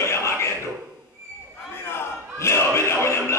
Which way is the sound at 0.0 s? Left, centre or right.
Left.